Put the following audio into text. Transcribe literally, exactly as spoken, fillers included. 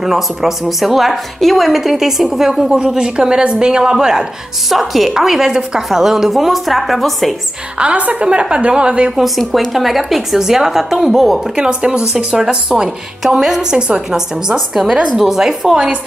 Pro nosso próximo celular, e o M trinta e cinco veio com um conjunto de câmeras bem elaborado. Só que, ao invés de eu ficar falando, eu vou mostrar pra vocês. A nossa câmera padrão, ela veio com cinquenta megapixels e ela tá tão boa porque nós temos o sensor da Sony, que é o mesmo sensor que nós temos nas câmeras dos iPhones,